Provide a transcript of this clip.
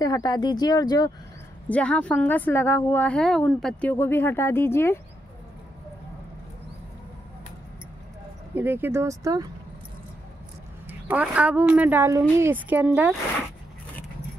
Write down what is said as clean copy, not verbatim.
हटा दीजिए और जो जहाँ फंगस लगा हुआ है उन पत्तियों को भी हटा दीजिए। ये देखिए दोस्तों, और अब मैं डालूंगी इसके अंदर।